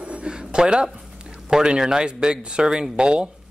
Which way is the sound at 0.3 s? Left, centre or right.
Right.